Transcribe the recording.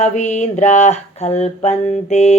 కవీంద్రాః కల్పంతే.